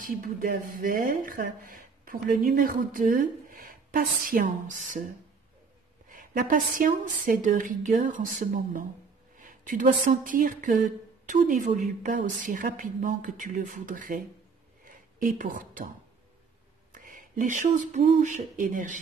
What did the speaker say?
Petit Bouddha vert pour le numéro 2, patience. La patience est de rigueur en ce moment. Tu dois sentir que tout n'évolue pas aussi rapidement que tu le voudrais. Et pourtant, les choses bougent énergiquement.